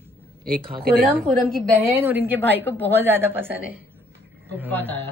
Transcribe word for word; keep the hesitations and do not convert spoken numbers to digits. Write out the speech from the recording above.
एक खा के खुर्रम, खुर्रम की बहन और इनके भाई को बहुत ज्यादा पसंद है।